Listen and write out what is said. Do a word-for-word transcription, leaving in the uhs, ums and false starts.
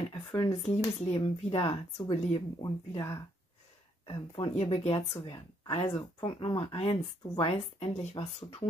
Erfüllendes Liebesleben wieder zu beleben und wieder ähm, von ihr begehrt zu werden. Also Punkt Nummer eins, du weißt endlich, was zu tun.